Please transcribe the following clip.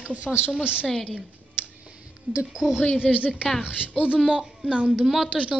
Que eu faça uma série de corridas de carros ou de motos não,